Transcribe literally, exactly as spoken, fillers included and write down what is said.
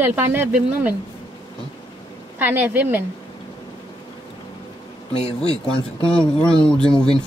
Pa nève m non men. Pa nève m men. Men vre, kon kon ou di m ou vin.